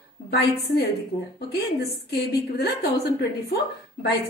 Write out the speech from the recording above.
பைட்ஸ்னு எழுதிக்கோங்க. ஓகே, இந்த கேபிக்கு பதிலாக 1024 பைட்ஸ்.